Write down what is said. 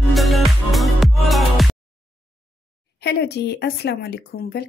Hello जी, अस्सलाम वालेकुम।